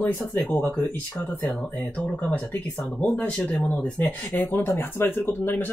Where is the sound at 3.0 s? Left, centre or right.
Centre.